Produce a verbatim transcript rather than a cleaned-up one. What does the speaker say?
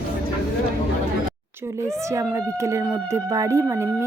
চলে এসেছি আমরা বিকেলের মধ্যে বাড়ি, মানে।